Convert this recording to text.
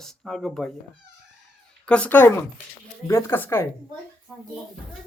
अगं बाया, कसं काय मग बेत कसं काय?